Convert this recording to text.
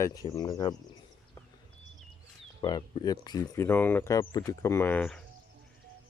เข็มนะครับ ฝาก FC พี่น้องนะครับผู้ที่เข้ามา